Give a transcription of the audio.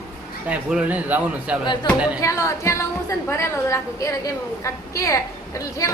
કાંઈ ભૂલો નહીં, જવાનું છે આપણે. તો હું ઠેલો હું છે ને ભરેલો જ રાખું, કે કેમ કાંઈક કે એટલે ઠેલો.